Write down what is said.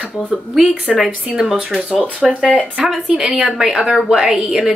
Couple of weeks, and I've seen the most results with it. I haven't seen any of my other what I eat in a